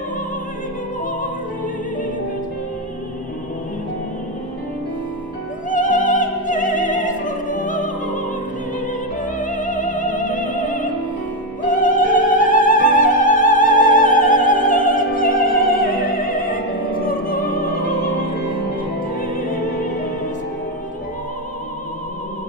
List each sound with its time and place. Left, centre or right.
5.7 s music: left
9.2 s music: left
11.6 s opera: left